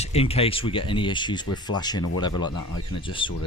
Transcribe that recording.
In case we get any issues with flashing or whatever like that, I can just sort